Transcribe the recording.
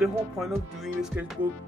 The whole point of doing the sketchbook